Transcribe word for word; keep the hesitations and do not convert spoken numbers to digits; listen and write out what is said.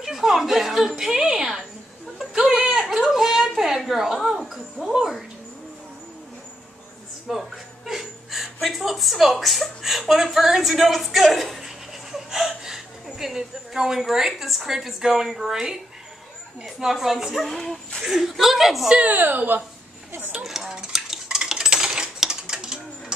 You calm down. With the pan. With the pan, with the pan pan girl. Oh, good lord. Smoke. Wait till it smokes. When it burns, you know it's good. Going great. This crepe is going great. It's not going. Look at Sue. It's so.